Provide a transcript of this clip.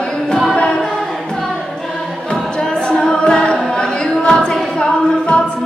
You back. Just know that I want you. I'll take the fall and the faults.